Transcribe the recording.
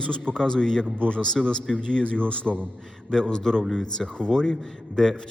Ісус показує, як Божа сила співдіє з Його Словом, де оздоровлюються хворі, де